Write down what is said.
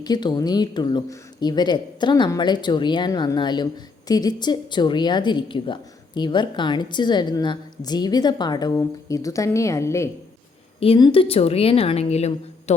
എനിക്ക് തോന്നിയിട്ടുള്ളൂ. ഇവരെത്ര നമ്മളെ ചൊറിയാൻ വന്നാലും തിരിച്ച് ചൊറിയാതിരിക്കുക. ഇവർ കാണിച്ചു തരുന്ന ജീവിതപാഠവും ഇതുതന്നെയല്ലേ? എന്തു ചൊറിയനാണെങ്കിലും.